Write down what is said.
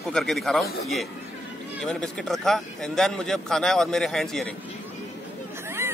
आपको करके दिखा रहा हूँ। ये मैंने बिस्किट रखा एंड then मुझे अब खाना है और मेरे हैंड्स ये रहे।